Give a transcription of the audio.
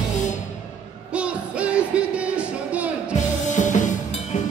Vocês me deixam doidão.